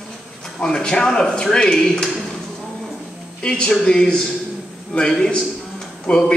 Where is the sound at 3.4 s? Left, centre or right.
Left.